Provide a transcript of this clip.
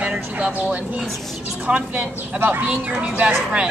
Energy level, and he's just confident about being your new best friend.